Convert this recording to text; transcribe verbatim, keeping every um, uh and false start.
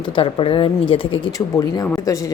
তো তারপরে আর আমি নিজে থেকে কিছু বলি না আমার তো।